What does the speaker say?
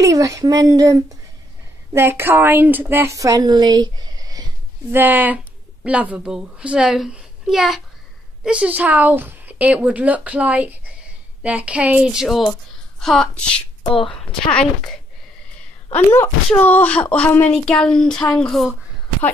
Really recommend them. They're kind, they're friendly, they're lovable. So yeah, this is how it would look like, their cage or hutch or tank. I'm not sure how many gallon tank or hutch.